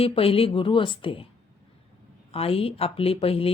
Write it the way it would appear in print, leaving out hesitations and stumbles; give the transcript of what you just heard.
पहिली गुरु असते. आई आपली पहिली.